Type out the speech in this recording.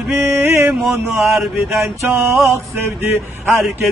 Kalbim onu harbiden çok sevdi. Herkes.